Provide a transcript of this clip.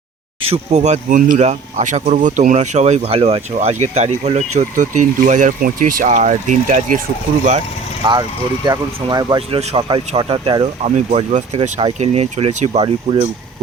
সুপ্রভাত বন্ধুরা, আশা করব তোমরা সবাই ভালো আছো। আজকের তারিখ হলো 14/3/2025 আর দিনটা আজকে শুক্রবার। আর ঘড়িতে এখন সময় বাজলো সকাল 6:13। আমি বজবজ থেকে সাইকেল নিয়ে চলেছি বারুইপুরের।